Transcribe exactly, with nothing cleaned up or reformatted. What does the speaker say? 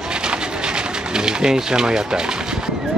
自転車の屋台。